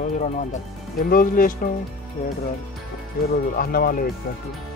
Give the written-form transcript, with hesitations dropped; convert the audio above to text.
రోజు 200. ఎన్ని రోజులు చేసినావు? 7 రోజులు. 7 రోజులు అన్న వాళ్ళు పెట్టినట్టు.